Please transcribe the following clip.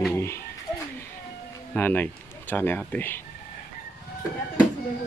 Ni nanay, tsaka ni ate.